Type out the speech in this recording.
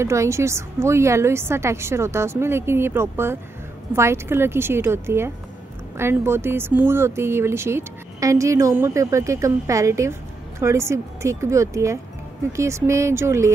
Drawing sheets वो yellow सा texture होता है उसमें, लेकिन ये proper white colour की शीट होती है एंड बहुत ही स्मूथ होती है ये वाली शीट। एंड ये नॉर्मल पेपर के कंपैरेटिव थोड़ी सी थिक भी होती है, क्योंकि इसमें जो